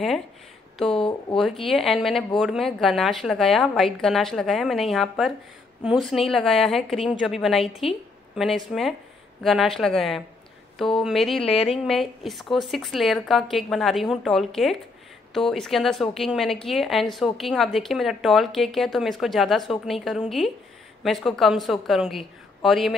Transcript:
है तो वह किए। एंड मैंने बोर्ड में गनाश लगाया, वाइट गनाश लगाया। मैंने यहाँ पर मूस नहीं लगाया है, क्रीम जो भी बनाई थी मैंने इसमें गनाश लगाया है। तो मेरी लेयरिंग में इसको 6 लेयर का केक बना रही हूँ, टॉल केक। तो इसके अंदर सोकिंग मैंने की है। एंड सोकिंग आप देखिए मेरा टॉल केक है तो मैं इसको ज़्यादा सोक नहीं करूँगी, मैं इसको कम सोक करूँगी। और ये।